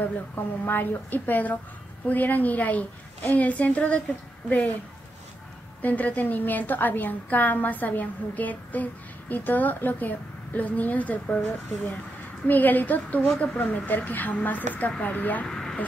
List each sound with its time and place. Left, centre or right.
0.7 s a woman's voice: left
5.8 s a woman's voice: left
12.4 s a woman's voice: left
15.4 s speech: centre